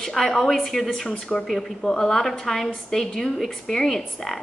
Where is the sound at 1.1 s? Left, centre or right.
Left; by 4.4 s centre.